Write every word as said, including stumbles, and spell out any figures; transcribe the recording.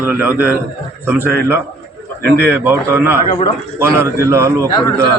ಅದರಲ್ಲಿ ಯಾವುದೇ ಸಂಶಯ ಇಲ್ಲ. N D A ಬಾವುಟವನ್ನು ಕೋಲಾರ ಜಿಲ್ಲಾ ಹಾಲು ಒಕ್ಕೂಟದ.